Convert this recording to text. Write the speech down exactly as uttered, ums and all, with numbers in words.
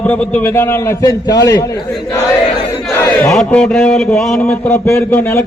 ప్రభుత్వ విధానాలు నశించాలి. ఆటో డ్రైవర్లకు వాహనమిత్ర పేరుతో నెల.